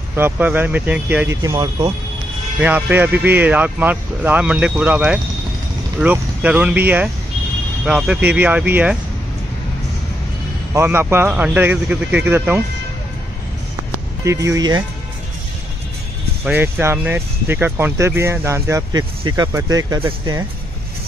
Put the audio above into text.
Proper well maintain किया है GT mall को। तो यहाँ पे अभी भी रात मंडे खुला हुआ है, लोग तरुण भी है, यहाँ पे PVR भी है। और मैं आपको अंदर लेके देता हूँ, दी हुई है। और ये सामने टिकट काउंटर भी है, जहाँ से आप टिकट परचेज कर सकते हैं।